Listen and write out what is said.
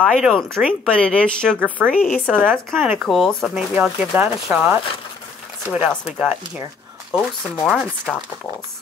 I don't drink, but it is sugar-free, so that's kind of cool. So maybe I'll give that a shot. Let's see what else we got in here. Oh, some more Unstoppables.